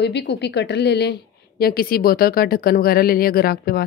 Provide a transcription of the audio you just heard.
कोई भी cookie cutter ले लें या किसी बोतल का ढक्कन वगैरह ले लें अगर आपके पास।